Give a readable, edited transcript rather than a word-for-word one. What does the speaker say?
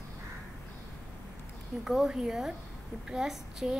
You go here, you press J.